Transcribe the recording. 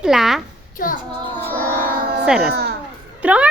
કેટલા? સરસ. ત્રણ.